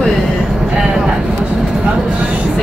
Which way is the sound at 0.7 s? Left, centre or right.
Centre.